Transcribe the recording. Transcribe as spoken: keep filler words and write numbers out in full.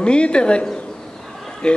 Niite rek.